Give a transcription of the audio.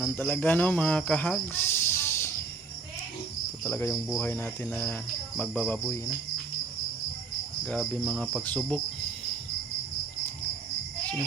Ganun talaga, no, mga kahags. Ito talaga yung buhay natin na magbababoy, no? Grabe mga pagsubok. Sino